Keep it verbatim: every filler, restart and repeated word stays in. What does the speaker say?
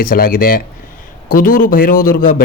ಸಲಾಗಿದೆ. Kudur ಭೈರವದುರ್ಗ.